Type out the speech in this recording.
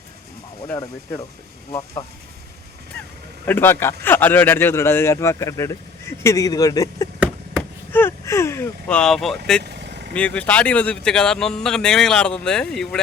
మా వాడు ఆడ పెట్టాడు ఒకటి లొట్ట అటు పక్క, అటు అటు చెబుతున్నాడు, అది అటు పక్క అంటాడు. ఇది ఇదిగోండి పాపం. మీకు స్టార్టింగ్లో చూపించే కదా, నున్నగా నిగనిగలాడుతుంది ఇప్పుడు.